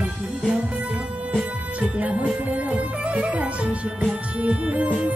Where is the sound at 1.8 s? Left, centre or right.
Right.